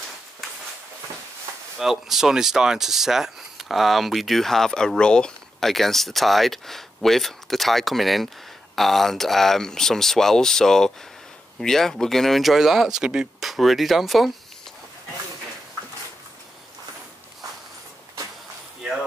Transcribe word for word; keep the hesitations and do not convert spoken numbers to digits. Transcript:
Well, sun is starting to set. Um, we do have a row against the tide with the tide coming in and um, some swells, so yeah, we're gonna enjoy that. It's gonna be pretty damn fun. Yo.